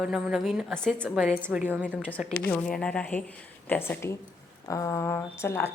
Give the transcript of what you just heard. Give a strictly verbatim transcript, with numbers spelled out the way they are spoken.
नवनवीन असेच बरेच व्हिडिओ मी तुमच्यासाठी घेऊन येणार आहे. त्यासाठी चला.